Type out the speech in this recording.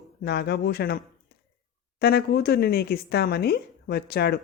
నాగభూషణం. తన కూతుర్ని నీకిస్తామని వచ్చాడు.